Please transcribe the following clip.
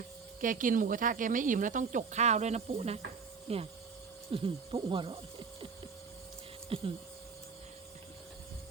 แกกินหมูกระทะแกไม่อิ่มแล้วต้องจกข้าวด้วยนะปุ๊นะ เนี่ย ปุ๊หัวเราะ